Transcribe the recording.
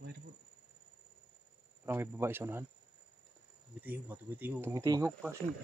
Parang may babae sa unahan. Tumitingog ba? Tumitingog. Tumitingog pa.